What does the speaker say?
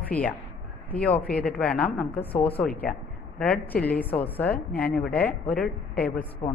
ചെയ്യാം. തീ ഓഫ് ചെയ്തിട്ട് വേണം നമുക്ക് സോസ് ഒഴിക്കാൻ. Red chilli sauce ഞാനിവിടെ 1 ടേബിൾ സ്പൂൺ.